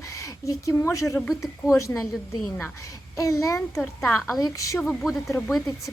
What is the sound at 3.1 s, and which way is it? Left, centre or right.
Speech, left.